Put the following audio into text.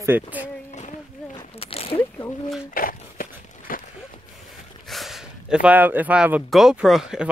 Can we go there? If I have a GoPro, if